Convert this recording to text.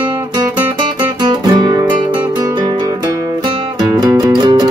(no speech)